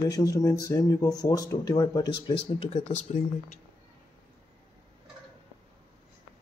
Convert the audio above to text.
Relations remain same, you go force to divide by displacement to get the spring rate.